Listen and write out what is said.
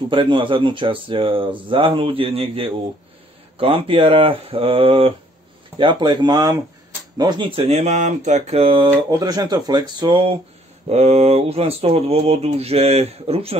Tú prednú a zadnú časť zahnúť, je niekde u klampiara. Ja plech mám, nožnice nemám, tak odrežem to flexou, už len z toho dôvodu, že ručné